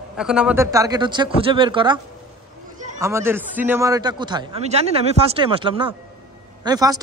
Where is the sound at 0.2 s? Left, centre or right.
Centre.